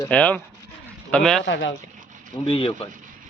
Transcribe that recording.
એમ તમે? હું બીજી વખત.